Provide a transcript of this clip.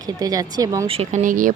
খেতে যাচ্ছি এবং সেখানে গিয়ে।